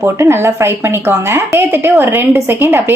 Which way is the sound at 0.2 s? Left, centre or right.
Right.